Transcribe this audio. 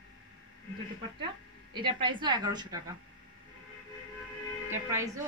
এটা দোপাট্টা, এটা প্রাইসও 1100 টাকা, এটা প্রাইসও।